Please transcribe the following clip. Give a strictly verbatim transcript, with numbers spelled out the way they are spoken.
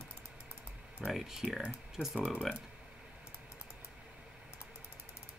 right here, just a little bit.